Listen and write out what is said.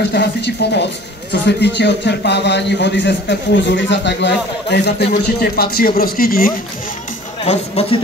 Hasiči pomoc, co se týče odčerpávání vody ze sklepů, z ulic a takhle, takže za tím určitě patří obrovský dík. Moc si.